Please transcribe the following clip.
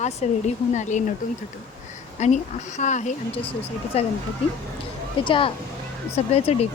खास रेडी होऊन आले नटून थटून. आणि हा आहे आमच्या सोसायटीचा गणपती. त्याच्या सगळ्याचं.